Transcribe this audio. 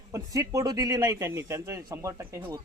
पण सीट पडू दिली नाही त्यांनी. त्यांचं 100% हे.